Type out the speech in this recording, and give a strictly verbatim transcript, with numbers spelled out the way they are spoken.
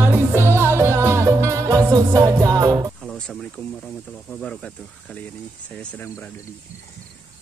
Dari selatan, langsung saja. Halo, assalamualaikum warahmatullahi wabarakatuh. Kali ini saya sedang berada di